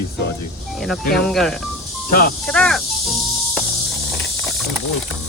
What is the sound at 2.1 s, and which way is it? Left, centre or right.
Speech, left.